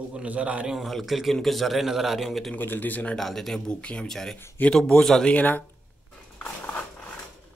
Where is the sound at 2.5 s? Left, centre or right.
Left.